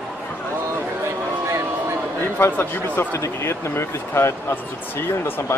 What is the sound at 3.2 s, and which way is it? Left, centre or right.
Speech, left.